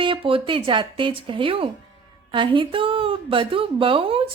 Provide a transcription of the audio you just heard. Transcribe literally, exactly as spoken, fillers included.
પોતે જાતે જ કહ્યું, અહીં તો બધું બહુ જ.